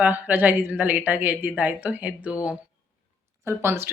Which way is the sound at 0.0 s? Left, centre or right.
Right.